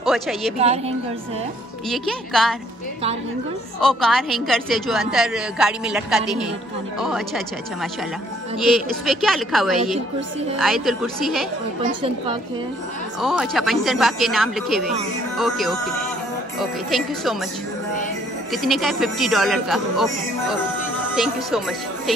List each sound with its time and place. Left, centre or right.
0.0 s a woman's voice: centre
0.6 s a woman's voice: centre
1.9 s a woman's voice: centre
3.8 s a woman's voice: centre
11.8 s a woman's voice: centre
13.2 s a woman's voice: centre
18.5 s a woman's voice: centre
21.1 s a woman's voice: centre